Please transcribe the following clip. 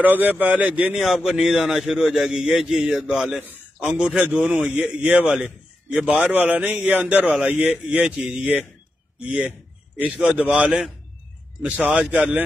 करोगे पहले दिन ही आपको नींद आना शुरू हो जाएगी। ये चीज दबा लें, अंगूठे दोनों, ये वाले, ये बाहर वाला नहीं, ये अंदर वाला, ये चीज, ये इसको दबा लें, मसाज कर लें।